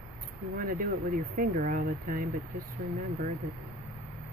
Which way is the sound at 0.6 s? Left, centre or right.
Right.